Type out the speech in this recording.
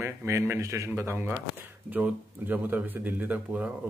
मैं main main station बताऊंगा जो जम्मू तवी से दिल्ली तक पूरा।